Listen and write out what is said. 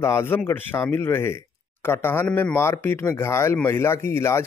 आजमगढ़ शामिल रहे। कटहन में मारपीट में घायल महिला की इलाज।